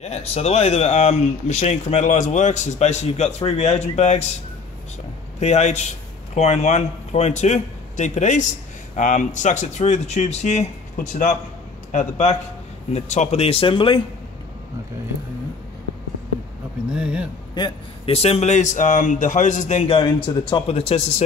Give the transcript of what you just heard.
Yeah, so the way the machine Chromatalyzer works is basically you've got three reagent bags, so pH, chlorine 1, chlorine 2, DPDs. Sucks it through the tubes here, puts it up at the back in the top of the assembly. Okay, yeah. Up in there, yeah. Yeah, the assemblies, the hoses then go into the top of the test